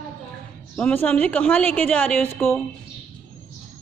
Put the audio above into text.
मोहम्मद साम जी, कहाँ लेके जा रहे हो उसको?